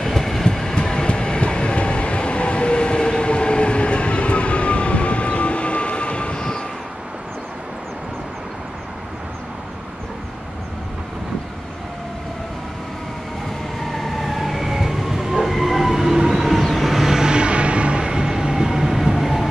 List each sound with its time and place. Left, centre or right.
0.0 s train: centre; by 6.6 s left
13.9 s vehicle: centre
15.5 s train: centre
16.2 s a sound: centre
16.6 s vehicle: centre
17.2 s music: right
18.0 s train: right
18.9 s train: centre